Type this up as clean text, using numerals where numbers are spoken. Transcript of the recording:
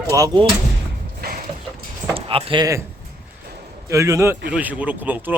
하고 앞에 연료는 이런 식으로 구멍 뚫어.